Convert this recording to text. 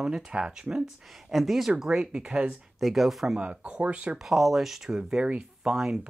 Attachments. And these are great because they go from a coarser polish to a very fine.